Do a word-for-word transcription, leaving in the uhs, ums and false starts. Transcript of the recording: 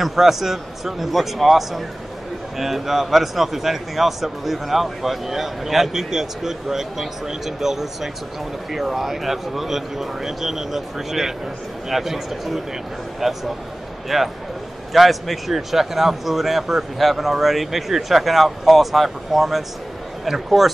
Impressive. It certainly looks awesome. And uh, let us know if there's anything else that we're leaving out. But again, yeah, no, I think that's good, Greg. Thanks for Engine Builders. Thanks for coming to P R I. Absolutely. And doing our engine and the Appreciate it. And Absolutely. Thanks to Fluidampr. Absolutely. Yeah. Guys, make sure you're checking out Fluidampr if you haven't already. Make sure you're checking out Paul's High Performance. And of course,